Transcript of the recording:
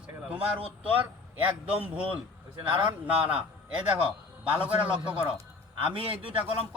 তোমার উত্তর একদম ভুল। কারণ না না, এই দেখো, ভালো করে লক্ষ্য করো, আমি এই দুইটা কলম।